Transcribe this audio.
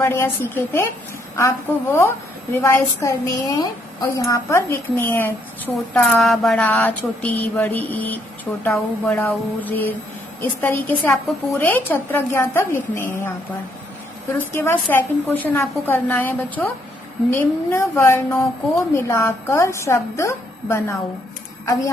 बड़े सीखे थे, आपको वो रिवाइज करने हैं और यहाँ पर लिखने हैं। छोटा बड़ा, छोटी बड़ी ई, छोटा ऊ बड़ा ऊ, रे, इस तरीके से आपको पूरे छत्रज्ञा तक लिखने हैं यहाँ पर। फिर उसके बाद सेकंड क्वेश्चन आपको करना है बच्चों, निम्न वर्णों को मिलाकर शब्द बनाओ। अब।